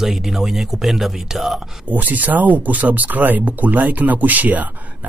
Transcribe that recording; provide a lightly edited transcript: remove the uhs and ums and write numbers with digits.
Zaidi na wenye kupenda vita. Usisahau kusubscribe, kulike na kushare. Na